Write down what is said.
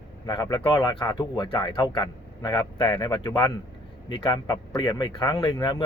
นะครับแล้วก็ราคาทุกหัวจ่ายเท่ากันนะครับ แต่ในปัจจุบันมีการปรับเปลี่ยนมาอีกครั้งหนึ่งนะเมื่อ